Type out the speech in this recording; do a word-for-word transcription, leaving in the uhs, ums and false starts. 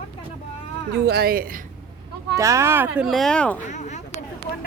อยู่ไอ จ้าขึ้นแล้ว เอาขึ้นทุกคน.